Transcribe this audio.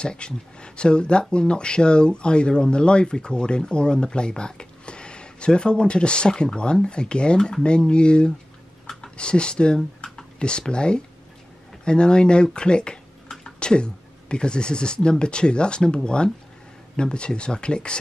Section. So that will not show either on the live recording or on the playback. So if I wanted a second one, again, menu, system, display, and then I now click 2, because this is number 2. That's number 1, number 2. So I click.